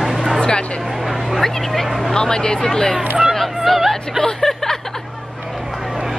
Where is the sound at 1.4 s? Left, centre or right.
Centre.